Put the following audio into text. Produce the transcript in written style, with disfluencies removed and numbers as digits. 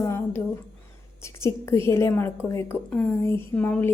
ಅದು ಚಿಕ್ಕ ಚಿಕ್ಕ ಎಲೆ ಮಾಡ್ಕೋಬೇಕು. ಮಾಮೂಲಿ.